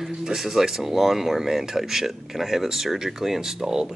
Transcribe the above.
This is like some lawnmower man type shit. Can I have it surgically installed?